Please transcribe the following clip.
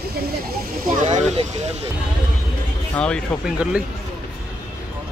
हाँ भाई, शॉपिंग कर ली।